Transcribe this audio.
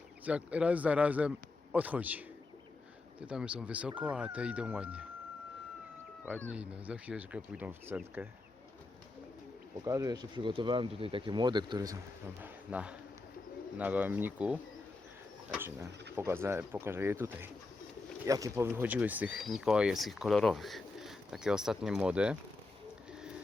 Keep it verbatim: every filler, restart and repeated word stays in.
Za, raz za razem odchodzi. Te tam już są wysoko, a te idą ładnie. Ładnie idą. Za chwileczkę pójdą w centkę. Pokażę jeszcze, przygotowałem tutaj takie młode, które są tam na, na gołębniku. Znaczy, no, pokażę, pokażę je tutaj. Jakie powychodziły z tych mikołajewskich kolorowych. Takie ostatnie młode.